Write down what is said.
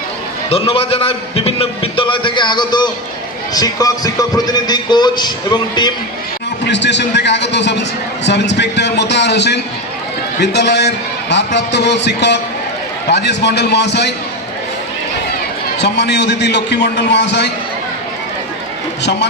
ধন্যবাদ জানাই বিভিন্ন বিদ্যালয় থেকে আগত শিক্ষক, শিক্ষক প্রতিনিধি, কোচ এবং team. Police station থেকে আগত সাব ইন্সপেক্টর মোতাহার হোসেন, বিদ্যালয়ের ভারপ্রাপ্ত শিক্ষক রাজেশ মণ্ডল মহাশয়, সম্মানীয় অতিথি লক্ষ্মী মণ্ডল মহাশয়, সম্মান।